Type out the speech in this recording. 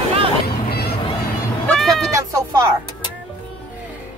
What have we done so far?